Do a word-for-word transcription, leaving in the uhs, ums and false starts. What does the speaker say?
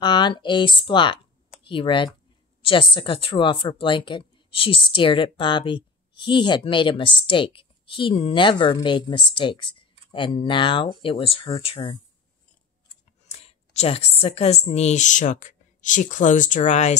on a splot, he read. Jessica threw off her blanket. She stared at Bobby. He had made a mistake. He never made mistakes. And now it was her turn. Jessica's knees shook. She closed her eyes.